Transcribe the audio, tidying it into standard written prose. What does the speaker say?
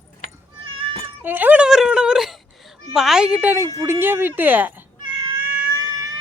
விட ஒரு விட ஒரு வாய்க்கிட்ட எனக்கு பிடுங்கே போயிட்டு.